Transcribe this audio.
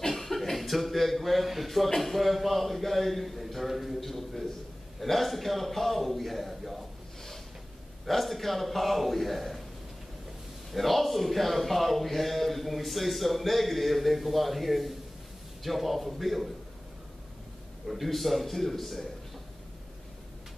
And he took the truck his grandfather gave him and turned it into a business. And that's the kind of power we have, y'all. That's the kind of power we have. And also the kind of power we have is when we say something negative, then go out here and jump off a building or do something to themselves.